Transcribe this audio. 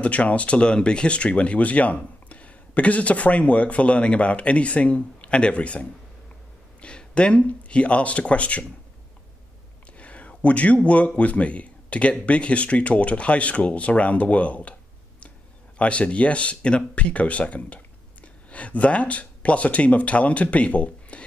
The chance to learn Big History when he was young, because it's a framework for learning about anything and everything. Then he asked a question. Would you work with me to get Big History taught at high schools around the world? I said yes in a picosecond. That, plus a team of talented people,